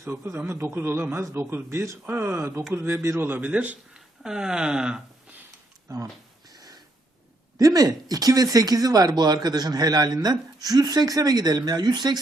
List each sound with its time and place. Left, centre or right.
0.0 s a man's voice: right
3.9 s speech: centre
5.9 s speech: right
6.5 s snort: right
7.6 s speech: right